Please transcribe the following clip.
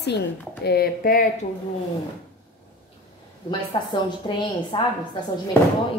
Assim, perto de uma estação de trem, sabe? Estação de metrô.